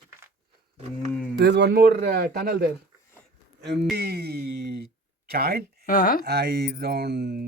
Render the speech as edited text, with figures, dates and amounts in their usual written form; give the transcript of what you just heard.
There's one more tunnel there. Me child, I don't.